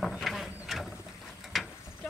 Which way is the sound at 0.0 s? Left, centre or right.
Centre.